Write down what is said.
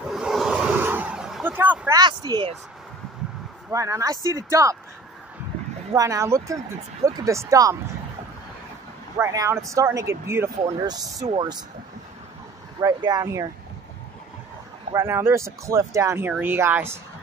Look how fast he is. Right now, and I see the dump. Right now, look at this dump. Right now, and it's starting to get beautiful, and there's sewers right down here. Right now, there's a cliff down here, you guys.